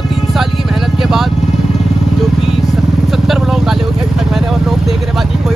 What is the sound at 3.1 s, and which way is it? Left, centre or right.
Vehicle, centre.